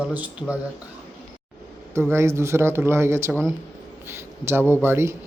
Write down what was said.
চলো তোলা যাক। তো গাইস 200 টাকা তোলা হয়ে গেছে, এখন যাবো বাড়ি।